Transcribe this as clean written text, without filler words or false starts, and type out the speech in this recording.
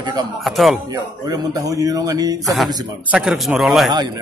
Atol. Yo, o le mun ta ho ɲini no ngani sakka kisimaru. Sakka kisimaru, wallahi.